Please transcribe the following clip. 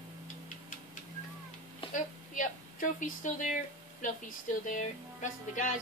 Oh, yep. Trophy's still there. Fluffy's still there. Rest of the guys.